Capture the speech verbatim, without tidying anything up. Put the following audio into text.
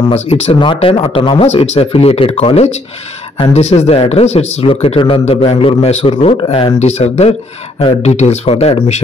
It's not an autonomous, it's affiliated college, and this is the address. It's located on the Bangalore Mysore Road, and these are the uh, details for the admission.